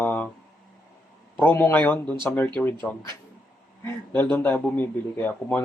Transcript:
Promo ngayon dun sa Mercury Drug. Dahil doon tayo bumibili, kaya kumuha.